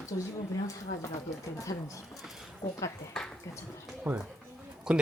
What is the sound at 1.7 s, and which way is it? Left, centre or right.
Speech, left.